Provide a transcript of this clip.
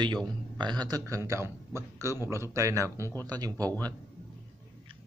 Sử dụng phải hết sức thận trọng, bất cứ một loại thuốc tê nào cũng có tác dụng phụ hết.